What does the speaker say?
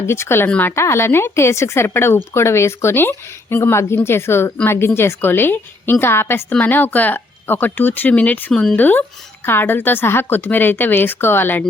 మగ్గించుకోవాలన్నమాట. అలానే టేస్ట్కి సరిపడా ఉప్పు కూడా వేసుకొని ఇంకా మగ్గించేసుకోవాలి. ఇంకా ఆపేస్తామని ఒక 2-3 మినిట్స్ ముందు కాడలతో సహా కొత్తిమీర అయితే వేసుకోవాలండి.